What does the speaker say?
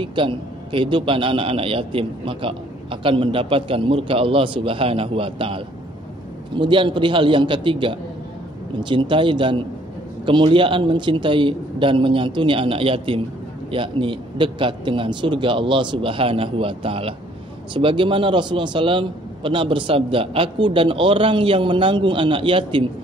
Kehidupan anak-anak yatim, maka akan mendapatkan murka Allah Subhanahu wa taala. Kemudian perihal yang ketiga, mencintai dan kemuliaan mencintai dan menyantuni anak yatim, yakni dekat dengan surga Allah Subhanahu wa taala. Sebagaimana Rasulullah SAW pernah bersabda, aku dan orang yang menanggung anak yatim.